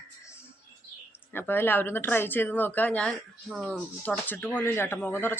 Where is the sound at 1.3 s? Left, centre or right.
Left.